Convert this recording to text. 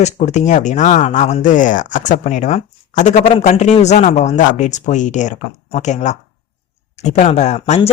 கொடுத்தீங்க அப்படின்னா நான் வந்து அக்செப்ட் பண்ணிவிடுவேன். அதுக்கப்புறம் கண்டினியூஸாக நம்ம வந்து அப்டேட்ஸ் போய்கிட்டே இருக்கும். ஓகேங்களா? இப்போ நம்ம மஞ்சள்.